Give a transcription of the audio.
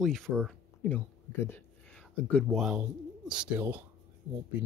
For, you know, a good while still. It won't be.